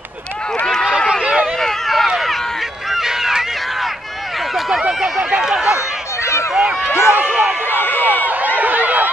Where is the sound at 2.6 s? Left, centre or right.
Centre.